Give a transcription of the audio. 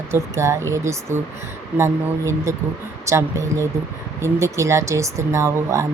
దుర్గ ఏడుస్తూ నన్ను ఎందుకు చంపేయలేదు? ఎందుకు ఇలా చేస్తున్నావు? అని.